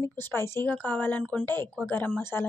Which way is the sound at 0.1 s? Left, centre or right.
Left.